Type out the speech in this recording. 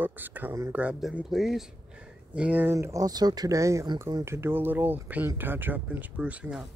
Books, come grab them, please. And also today I'm going to do a little paint touch-up and sprucing up.